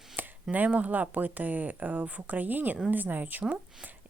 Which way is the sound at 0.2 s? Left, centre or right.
Right.